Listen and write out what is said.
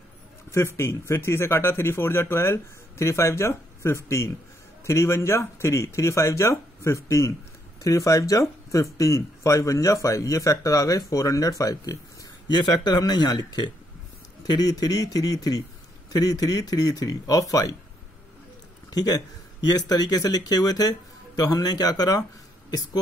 15। फिर 3 से काटा, 3 4 जा 12, 3 5 जा 15, 3 1 जा 3, 3 5 जा 15, 3 5 जा 15, 5 1 जा 5। ये फैक्टर आ गए 405 के। ये फैक्टर हमने यहाँ लिखे 3 3 3 3 3 3 3 3 और 5। ठीक है, ये इस तरीके से लिखे हुए थे। तो हमने क्या करा, इसको।